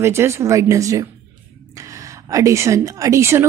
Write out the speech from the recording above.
Which is Wednesday. Addition. Addition.